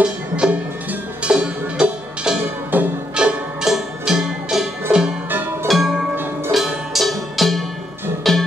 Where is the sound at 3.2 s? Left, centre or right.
Centre.